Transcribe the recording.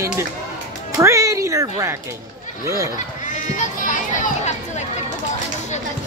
Pretty nerve-wracking. Yeah. Isn't that fast? Like you have to like pick the ball and shoot.